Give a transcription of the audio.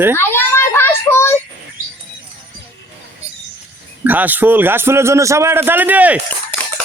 আরে আমার ঘাস ফুল। ঘাস ফুল, ঘাস ফুলের জন্য সবাই একটা তালি দে।